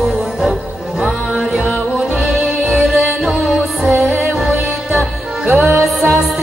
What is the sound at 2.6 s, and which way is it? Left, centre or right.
Music, centre.